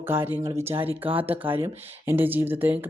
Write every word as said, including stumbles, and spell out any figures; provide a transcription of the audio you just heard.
കാര്യങ്ങൾ, വിചാരിക്കാത്ത കാര്യം എന്റെ ജീവിതത്തിൽ എനിക്ക്.